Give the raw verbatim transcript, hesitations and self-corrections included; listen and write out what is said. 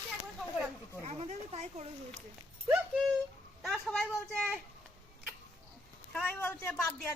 সংক্রান্তি করবো। আমাদের তো তাই করে হয়েছে। তা সবাই বলছে, সবাই বলছে বাদ দেওয়ার।